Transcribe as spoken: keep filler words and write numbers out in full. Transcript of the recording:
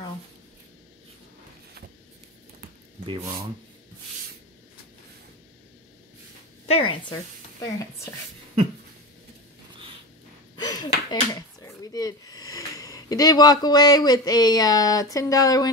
Be wrong. Fair answer. Fair answer. Fair answer. We did. We did walk away with a uh, ten dollar win.